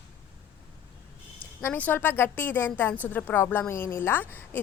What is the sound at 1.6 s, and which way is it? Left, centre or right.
Speech, left.